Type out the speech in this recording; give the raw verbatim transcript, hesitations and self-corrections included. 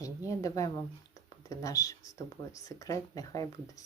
Ні, давай, мам, це буде наш з тобою секрет, нехай буде.